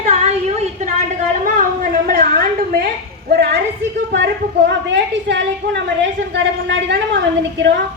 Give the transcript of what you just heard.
ஆகியும் இத்தனை ஆண்டு காலமா அவங்க நம்மளை ஆண்டுமே ஒரு அரிசிக்கும் பருப்புக்கும் வேட்டி சேலைக்கும் நம்ம ரேஷன் கடை முன்னாடி தான் நம்ம வந்து நிக்கிறோம்.